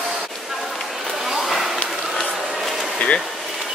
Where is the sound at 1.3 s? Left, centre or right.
Centre.